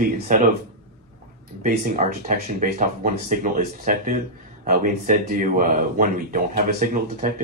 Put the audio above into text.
Instead of basing our detection based off of when a signal is detected, we instead do when we don't have a signal detected.